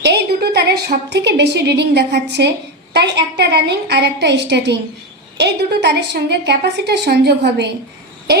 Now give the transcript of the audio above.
এই দুটো তারের সব থেকে বেশি রিডিং দেখাচ্ছে, তাই একটা রানিং আর একটা স্টার্টিং। এই দুটো তারের সঙ্গে ক্যাপাসিটার সংযোগ হবে। এই।